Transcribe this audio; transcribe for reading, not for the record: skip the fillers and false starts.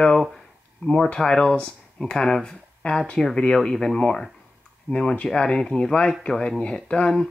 More titles, and kind of add to your video even more. And then once you add anything you'd like, go ahead and you hit done.